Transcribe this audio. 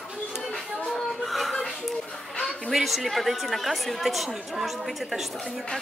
И мы решили подойти на кассу и уточнить, может быть, это что-то не так.